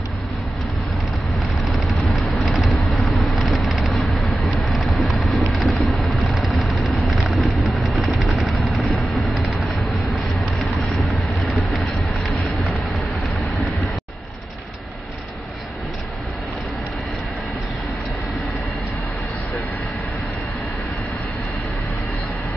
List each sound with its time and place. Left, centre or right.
1.6 s vehicle: centre
7.7 s a sound: centre
8.3 s vehicle: centre
13.6 s vehicle: centre